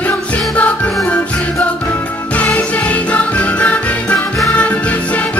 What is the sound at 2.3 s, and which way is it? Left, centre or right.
Music, centre.